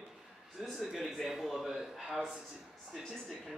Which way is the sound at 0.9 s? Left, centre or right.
Centre.